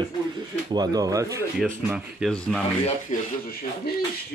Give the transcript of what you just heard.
Ładować. Jest z nami. Ja twierdzę, że się zmieści.